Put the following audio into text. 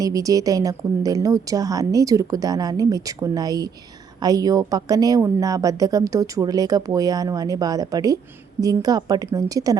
విజేతైన కుందేలు ఉత్సాహాన్ని, చురుకుదనాన్ని మెచ్చుకున్నాయి. అయ్యో, పక్కనే ఉన్నా బద్ధకంతో చూడలేకపోయాను అని బాధపడి జింక అప్పటినుంచి తన.